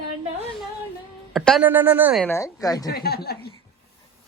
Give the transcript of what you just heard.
ना ना नाही काय नाही.